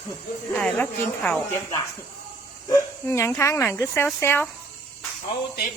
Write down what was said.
อ้ายเรากินข้าว เจ็บดัก หยังทางนั้นคือแซว เขาเตะ